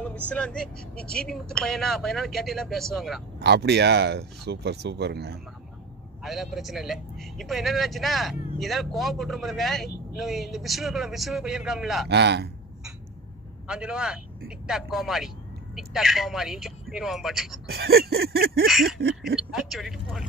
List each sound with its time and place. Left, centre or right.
0.0 s a man's voice: centre
3.3 s speech: right
6.2 s a man's voice: centre
12.1 s speech: right
13.7 s a man's voice: centre
17.6 s a sound: right
18.7 s a man's voice: centre
18.9 s speech: right
19.5 s a man's voice: centre